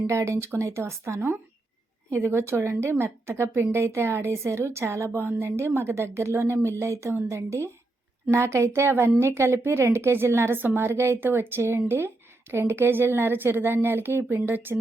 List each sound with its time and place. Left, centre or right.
0.1 s a woman's voice: right